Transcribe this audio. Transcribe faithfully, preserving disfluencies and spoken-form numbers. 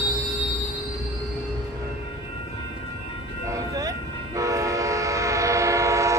You good?